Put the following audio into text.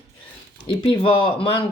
I piwo mango.